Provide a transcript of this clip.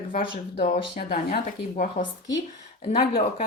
Warzyw do śniadania, takiej błahostki. Nagle